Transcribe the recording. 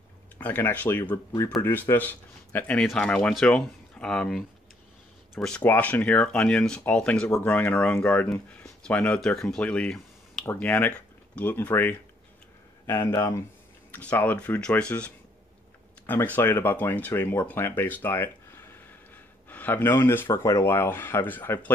I can actually reproduce this at any time I want to. There were squash in here, onions, all things that we're growing in our own garden. So I know that they're completely organic, gluten-free, and solid food choices. I'm excited about going to a more plant-based diet. I've known this for quite a while. I've played